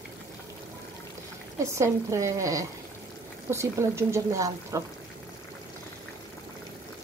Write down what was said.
È sempre possibile aggiungerne altro.